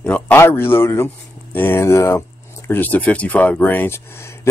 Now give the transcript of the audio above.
I reloaded them, and they're just at 55 grains.